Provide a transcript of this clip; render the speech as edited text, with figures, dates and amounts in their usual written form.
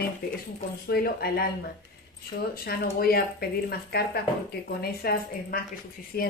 Es un consuelo al alma. Yo ya no voy a pedir más cartas porque con esas es más que suficiente.